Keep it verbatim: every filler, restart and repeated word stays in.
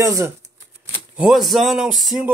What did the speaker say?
Beleza? Rosana, um single.